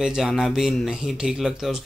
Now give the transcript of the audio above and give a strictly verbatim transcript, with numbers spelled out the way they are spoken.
जाना भी नहीं ठीक लगता। उसके।